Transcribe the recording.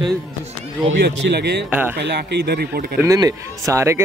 जो भी अच्छी लगे पहले आके इधर रिपोर्ट करें। नहीं नहीं, सारे के।